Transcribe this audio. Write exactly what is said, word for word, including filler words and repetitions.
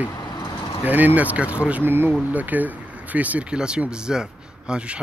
يعني الناس كتخرج منه ولا فيه circulation بزاف. ها شوف شحال.